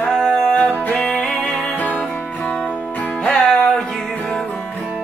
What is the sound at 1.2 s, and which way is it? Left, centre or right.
Music, centre.